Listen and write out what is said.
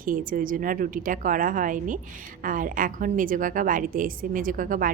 খেয়েছে, ওই জন্য আর রুটিটা করা হয়নি। আর এখন মেজো কাকা বাড়িতে এসেছে। মেজো কাকা বাড়ি।